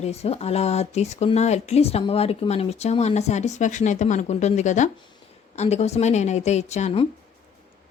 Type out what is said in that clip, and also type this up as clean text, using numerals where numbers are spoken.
అలా తీసుకున్న అట్లీస్ట్ అమ్మవారికి మనం ఇచ్చాము అన్న సాటిస్ఫాక్షన్ అయితే మనకు ఉంటుంది కదా, అందుకోసమే నేనైతే ఇచ్చాను.